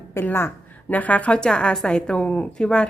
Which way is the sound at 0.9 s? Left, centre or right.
Left.